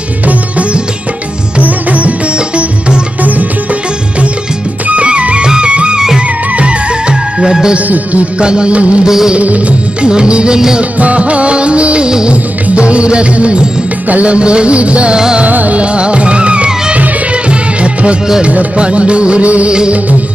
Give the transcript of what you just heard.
වැඩ සිටි කන්දේ නොනිවෙන පහනේ දෙව්රැස් කලඹ විදාලා අප කළ පඬුරේ.